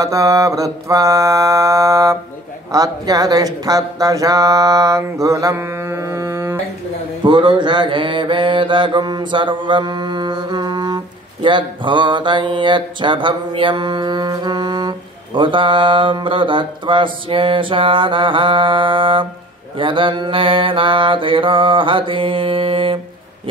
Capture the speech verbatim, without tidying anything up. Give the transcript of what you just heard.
वृत्वा अत्यतिष्ठद्दशाङ्गुलम्। पुरुष एवेदगुं सर्वं यद्भूतं यच्च भव्यम् उतामृतत्वस्येशानः यदन्नेनातिरोहति।